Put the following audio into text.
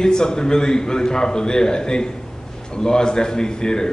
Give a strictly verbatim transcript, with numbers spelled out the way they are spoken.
It's something really, really powerful there. I think law is definitely theater.